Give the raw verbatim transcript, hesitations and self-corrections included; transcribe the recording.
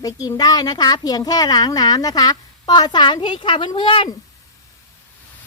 ไปกินได้นะคะ เพียงแค่ล้างน้ำนะคะปลอดสารพิษค่ะเพื่อนๆ